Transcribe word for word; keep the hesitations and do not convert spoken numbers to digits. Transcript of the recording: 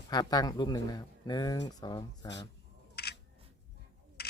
ภาพตั้งรูปหนึ่งนะครับหนึ่งสองสาม